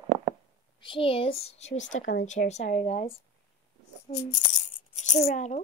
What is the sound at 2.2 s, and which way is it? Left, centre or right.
A woman's voice, left.